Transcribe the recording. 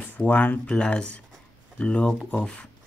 1 plus log of.